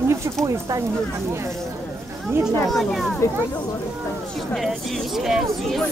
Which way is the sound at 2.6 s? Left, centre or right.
Centre.